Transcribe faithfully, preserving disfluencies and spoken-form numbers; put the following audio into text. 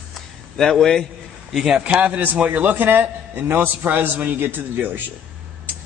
That way, you can have confidence in what you're looking at and no surprises when you get to the dealership.